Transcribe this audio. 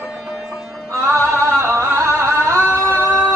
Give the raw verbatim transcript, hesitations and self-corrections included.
आ.